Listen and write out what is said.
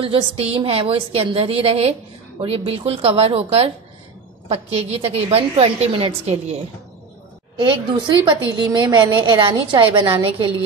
जो स्टीम है वो इसके अंदर ही रहे और ये बिल्कुल कवर होकर पकेगी तकरीबन 20 मिनट्स के लिए। एक दूसरी पतीली में मैंने ईरानी चाय बनाने के लिए।